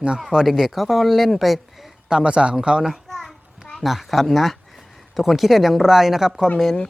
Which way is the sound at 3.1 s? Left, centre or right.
Centre.